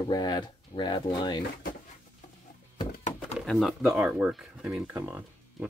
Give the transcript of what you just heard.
Rad, rad line. And the artwork, I mean, come on.